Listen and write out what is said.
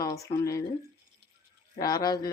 అవసరం లేదు. రారాజులు.